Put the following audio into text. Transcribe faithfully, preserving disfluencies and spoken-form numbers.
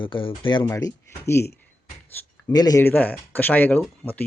ತಯಾರು ಮಾಡಿ ಈ ಮೇಲೆ ಹೇಳಿದ ಕಷಾಯಗಳು ಮತ್ತು.